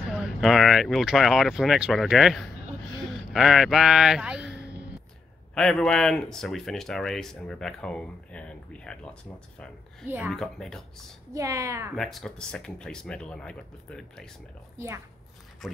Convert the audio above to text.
All right, we'll try harder for the next one, okay? Okay. All right, bye. Bye. Hi everyone. So we finished our race and we're back home and we had lots and lots of fun. Yeah. And we got medals. Yeah. Max got the second place medal and I got the third place medal. Yeah. What do